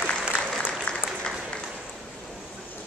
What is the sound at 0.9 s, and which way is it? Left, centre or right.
Applause, left.